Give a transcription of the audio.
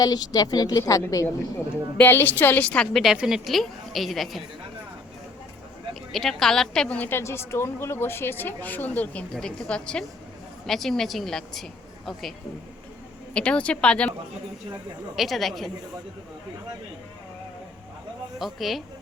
42 definitely থাকবে, 42-44 থাকবে definitely. এই যে দেখেন এটার কালারটা এবং এটার যে স্টোনগুলো বসিয়েছে সুন্দর কিন্তু, দেখতে পাচ্ছেন ম্যাচিং ম্যাচিং লাগছে। ওকে, এটা হচ্ছে পাজামা, এটা দেখেন। ওকে।